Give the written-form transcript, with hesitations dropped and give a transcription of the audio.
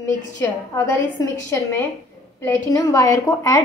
mixture. अगर इस mixture में प्लेटिनम वायर को ऐड